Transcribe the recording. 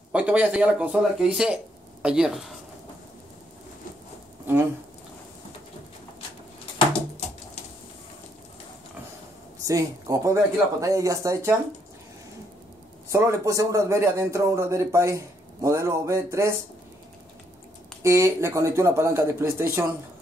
Hoy te voy a enseñar la consola que hice ayer. Sí, como puedes ver aquí la pantalla ya está hecha. Solo le puse un Raspberry adentro, un Raspberry Pi modelo B3, y le conecté una palanca de PlayStation.